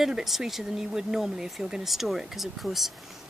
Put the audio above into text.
Little bit sweeter than you would normally if you're going to store it, because of course